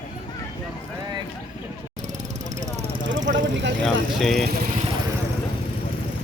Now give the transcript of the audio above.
हे आमचे.